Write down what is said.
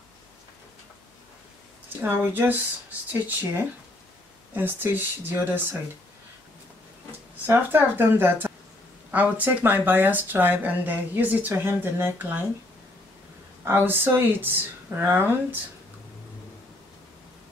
I will just stitch here and stitch the other side. So after I've done that, I will take my bias stripe and use it to hem the neckline. I will sew it round.